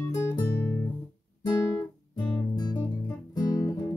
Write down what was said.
(no speech)